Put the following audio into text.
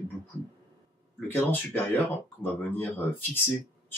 Beaucoup. Le cadran supérieur qu'on va venir fixer.